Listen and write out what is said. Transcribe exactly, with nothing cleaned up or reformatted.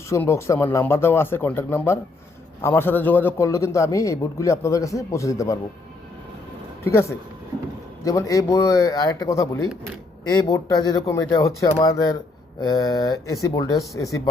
বক্সে আমার নাম্বার দেওয়া আছে, কন্ট্যাক্ট নাম্বার। আমার সাথে যোগাযোগ করলে কিন্তু আমি এই বোর্ডগুলি আপনাদের কাছে পৌঁছে দিতে পারবো, ঠিক আছে? যেমন এই আরেকটা কথা বলি, এই বোর্ডটা যেরকম, এটা হচ্ছে আমাদের AC voltage, AC.